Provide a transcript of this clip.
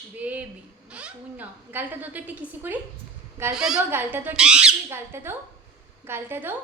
Baby শোনা, গালটা দাও তো একটু কিসি করি, গালটা দাও, গালটা দাও একটু কিসি করি, গালটা দাও, গালটা দাও।